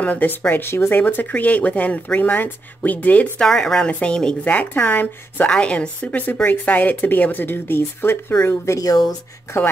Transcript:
Of the spread she was able to create within 3 months. We did start around the same exact time, so I am super, super excited to be able to do these flip through videos.